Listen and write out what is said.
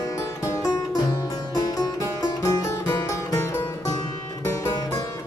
(no speech)